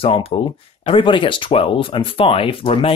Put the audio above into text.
Example, everybody gets 12 and 5 remain.